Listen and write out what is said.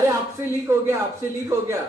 अरे आपसे लीक हो गया, आपसे लीक हो गया।